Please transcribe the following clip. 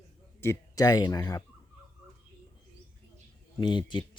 จิตใจนะครับ มีจิต